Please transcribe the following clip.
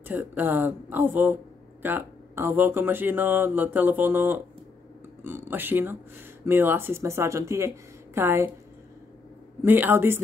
alvokomaŝino, la telefonomaŝino. Mi lasis mesaĝon tie, kaj mi aŭdis.